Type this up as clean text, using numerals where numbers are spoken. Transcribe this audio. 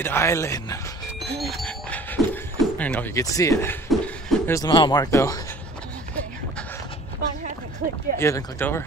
Island. I don't know if you can see it. There's the mile mark though. Okay. Mine hasn't clicked yet. You haven't clicked over?